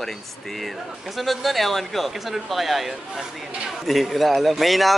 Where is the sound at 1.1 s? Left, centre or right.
Centre.